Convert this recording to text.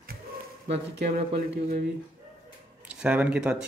बाकी camera quality वगैरह भी 7 की तो अच्छी।